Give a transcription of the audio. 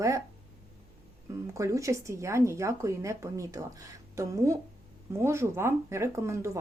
Але колючості я ніякої не помітила. Тому можу вам рекомендувати.